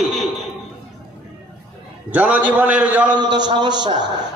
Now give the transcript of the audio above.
জনজীবনের জ্বলন্ত সমস্যা।